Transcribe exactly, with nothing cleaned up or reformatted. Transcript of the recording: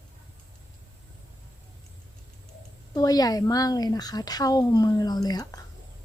ตัวใหญ่มากเลยนะคะ เท่ามือเราเลยอะ